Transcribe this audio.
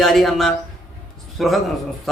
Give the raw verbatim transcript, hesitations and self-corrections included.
అన్న స్పృహ.